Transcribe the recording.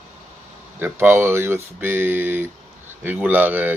The power USB regular.